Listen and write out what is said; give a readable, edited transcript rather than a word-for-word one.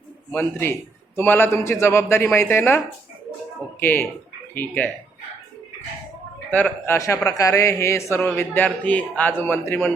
मंत्री. तुम्हाला तुमची जबाबदारी माहीत आहे ना? ओके, ठीक आहे. तर अशा प्रकारे हे सर्व विद्यार्थी आज मंत्रिमंडळ.